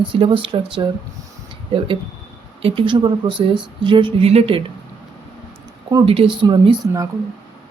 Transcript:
Syllabus structure, application করার process related কোনো details তোমরা মিস না করো।